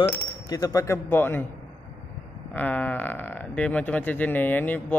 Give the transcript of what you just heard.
Kita pakai box ni. Dia macam-macam jenis. Yang ni box.